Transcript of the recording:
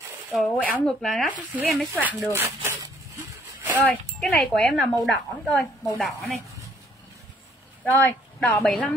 Trời ơi, áo ngực là lát chút xíu em mới soạn được. Rồi, cái này của em là màu đỏ thôi, màu đỏ này. Rồi, đỏ 75.